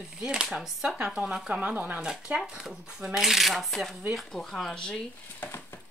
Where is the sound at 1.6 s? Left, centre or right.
Right.